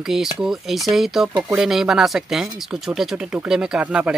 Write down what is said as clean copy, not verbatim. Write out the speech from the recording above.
क्योंकि इसको ऐसे ही तो पकौड़े नहीं बना सकते हैं, इसको छोटे छोटे टुकड़े में काटना पड़ेगा।